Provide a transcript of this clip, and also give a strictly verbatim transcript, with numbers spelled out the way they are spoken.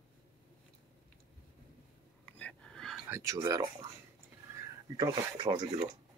ね、はい、ちょうどやろう。痛かったんだけど。